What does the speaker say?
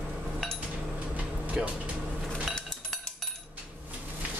Go.